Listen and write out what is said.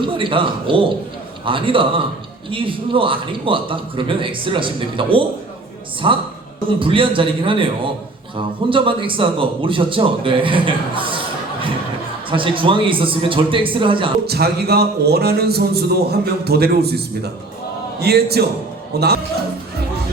말이다. 오, 아니다. 이 순서 아닌 것 같다. 그러면 X를 하시면 됩니다. 5, 4. 조금 불리한 자리긴 하네요. 자, 혼자만 X 한 거 모르셨죠? 네. 사실 중앙에 있었으면 절대 X를 하지 않. 자기가 원하는 선수도 한 명 더 데려올 수 있습니다. 이해했죠? 나.